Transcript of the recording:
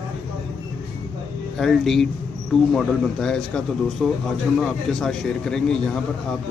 LD2 model बनता है इसका। तो दोस्तों आज हम आपके साथ शेयर करेंगे। यहाँ पर आप।